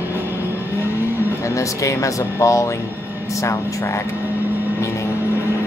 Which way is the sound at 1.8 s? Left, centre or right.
Left.